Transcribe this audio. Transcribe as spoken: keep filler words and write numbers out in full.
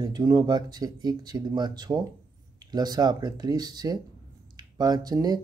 જૂનો ભાગ છે એક છેદમાં છ, લસા આપણે ત્રીસ છે. પાંચને.